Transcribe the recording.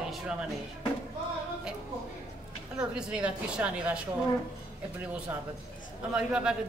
Nessuna maniera. Allora io se ne va a Tisciani, va a scuola e venivo sabato. Ma io papà che